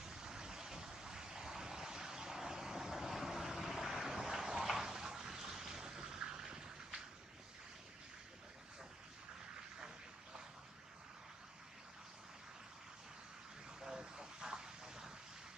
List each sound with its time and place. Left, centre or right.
0.0 s vehicle: centre
13.8 s vehicle: centre